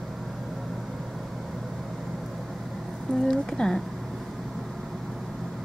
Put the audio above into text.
What are you looking at?